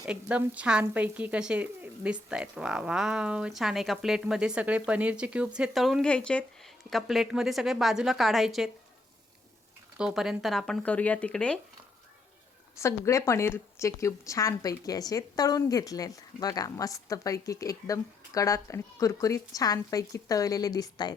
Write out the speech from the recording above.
एकदम छानपैकी कसे दिसत आहेत. वा वा, छान. एका प्लेटमध्ये सगळे पनीरचे क्यूब्स हे तळून घ्यायचेत, एका प्लेटमध्ये सगळे बाजूला काढायचेत. तोपर्यंत आपण करूया तिकडे सगळे पनीरचे क्यूब छानपैकी असे तळून घेतलेत. बघा, मस्तपैकी एकदम कडक आणि कुरकुरीत छानपैकी तळलेले दिसत आहेत.